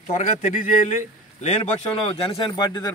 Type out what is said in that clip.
త్వరగా తెలియజేయాలి. లేని పక్షంలో జనసేన పార్టీ.